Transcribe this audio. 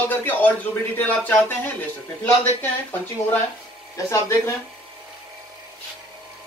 करके और जो भी डिटेल आप चाहते हैं ले सकते हैं। फिलहाल देखते हैं पंचिंग हो रहा है, जैसे आप देख रहे हैं।